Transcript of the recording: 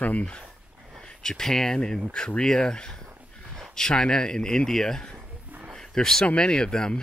From Japan and Korea, China and India. There's so many of them.